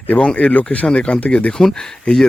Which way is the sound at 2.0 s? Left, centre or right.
Centre.